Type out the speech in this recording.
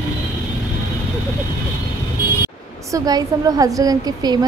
so guys, हम लोग हजरतगंज के फेमस